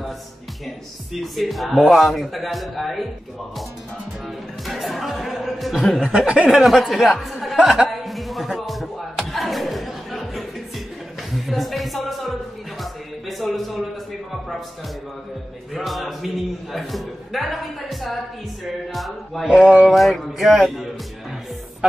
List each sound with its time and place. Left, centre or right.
1.1 s a man's voice: centre
4.6 s a man's voice: centre
6.0 s speech: centre
6.5 s a man's voice: centre
8.0 s music: centre
9.3 s a sound: centre
11.3 s music: centre
13.4 s a sound: centre
15.7 s a man's voice: centre
19.4 s speech: centre
19.9 s a man's voice: centre